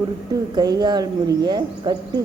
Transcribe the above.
குருட்டு கைகால் முறிய கட்டு.